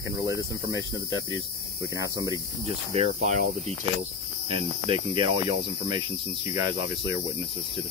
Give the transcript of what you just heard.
I can relay this information to the deputies. We can have somebody just verify all the details, and they can get all y'all's information since you guys obviously are witnesses to the